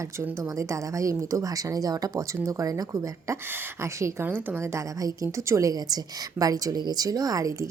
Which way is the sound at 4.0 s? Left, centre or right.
Right.